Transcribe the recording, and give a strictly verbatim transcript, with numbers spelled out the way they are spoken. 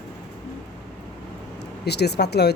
Stitch পাতলা।